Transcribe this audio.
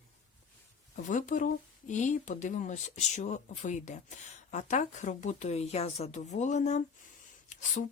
Виберу і подивимось, що вийде. А так, роботою я задоволена. Супер.